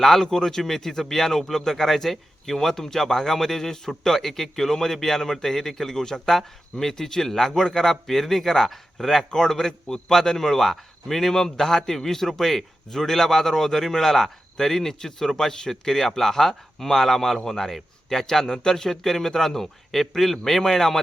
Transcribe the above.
लाल कोरोची मेथीचं बियाणं उपलब्ध करायचं आहे किंवा तुमच्या भागामध्ये जे सुट्टं एक एक किलोमध्ये बियाणं मिळतं हे देखील घेऊ शकता. मेथीची लागवड करा, पेरणी करा, रेकॉर्ड ब्रेक उत्पादन मिळवा. मिनिमम 10 ते 20 रुपये जोडीला बाजारभाव जरी मिळाला तरी निश्चित स्वरूपात शेतकरी आपला हा मालामाल होणार आहे. त्याच्यानंतर शेतकरी मित्रांनो, एप्रिल मे महिन्यामध्ये.